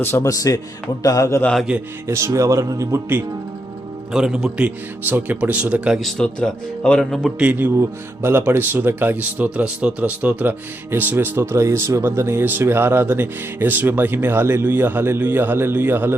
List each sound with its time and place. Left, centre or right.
0.0 s a man's voice: left
0.3 s a man's voice: left
1.7 s a man's voice: centre
2.0 s speech: right
4.1 s a man's voice: centre
5.0 s speech: right
6.0 s a man's voice: centre
7.3 s speech: centre